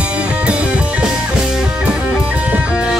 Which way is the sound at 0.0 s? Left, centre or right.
Centre.